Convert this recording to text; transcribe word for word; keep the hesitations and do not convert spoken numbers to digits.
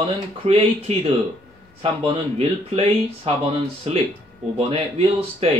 Created, 삼 번은 will play, 사 번은 sleep, 오 번에 will stay.